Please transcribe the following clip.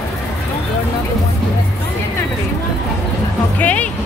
You're not the one who has to say anything. Okay?